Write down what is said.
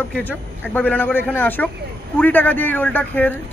খেয়েছো, একবার বেলানগরে এখানে আসো, 20 টাকা দিয়ে এই রোলটা খেয়ে।